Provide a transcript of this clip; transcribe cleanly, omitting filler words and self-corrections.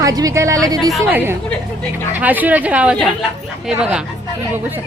भाजी विकायला आले ते दिसते भाजी हाशुराच्या गावाचा. हे बघा, तुम्ही बघू शकता.